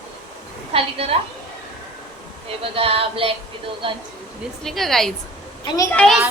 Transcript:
खाली करा. हे बघा, ब्लॅक टी दोघांची दिसली का गाईज? आणि काही.